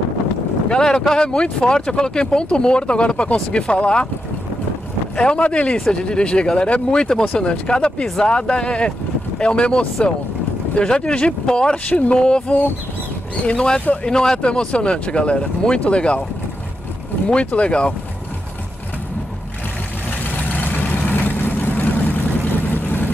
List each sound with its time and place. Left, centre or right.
0.7 s speech: centre
5.1 s speech: centre
17.3 s speech: left
20.6 s vehicle: left